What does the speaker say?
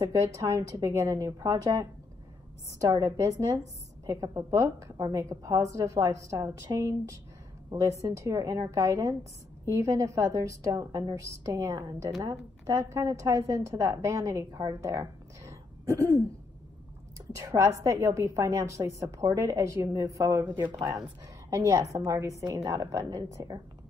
A good time to begin a new project, start a business, pick up a book, or make a positive lifestyle change. Listen to your inner guidance, even if others don't understand. And that kind of ties into that vanity card there. Trust that you'll be financially supported as you move forward with your plans. And yes, I'm already seeing that abundance here.